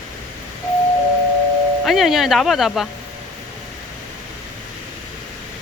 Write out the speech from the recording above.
아니, 아니야, 나봐, 나봐.